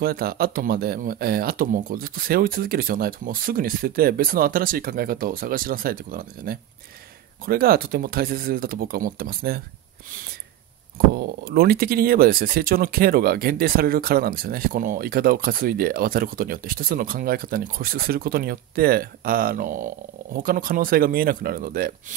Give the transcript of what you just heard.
えた後まで、後もこうずっと背負い続ける必要はないと。もうすぐに捨てて別の新しい考え方を探しなさいということなんですよね。これがとても大切だと僕は思ってますね。こう論理的に言えばですね、成長の経路が限定されるからなんですよね。このいかだを担いで渡ることによって、一つの考え方に固執することによって、他の可能性が見えなくなるので。